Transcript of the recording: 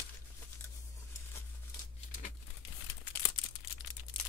(no speech)